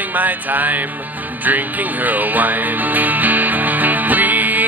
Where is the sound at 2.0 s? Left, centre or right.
Right.